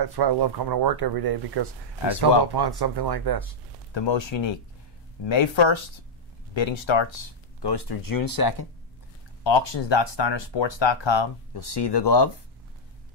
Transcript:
That's why I love coming to work every day, because we stumble upon something like this. The most unique. May 1st, bidding starts, goes through June 2nd. Auctions.steinersports.com. You'll see the glove.